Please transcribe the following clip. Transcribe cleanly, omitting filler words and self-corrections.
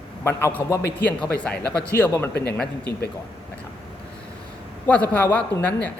มันเอาคำว่าไม่เที่ยงเข้าไปใส่แล้วก็เชื่อว่ามันเป็นอย่างนั้นจริงๆไปก่อนนะครับ ว่าสภาวะตรงนั้นเนี่ย